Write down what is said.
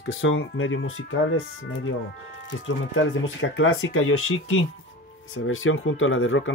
Que son medio musicales, medio instrumentales de música clásica, Yoshiki, esa versión junto a la de rock and